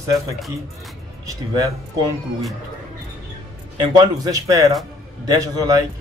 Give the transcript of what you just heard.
Processo aqui estiver concluído. Enquanto você espera, deixa seu like.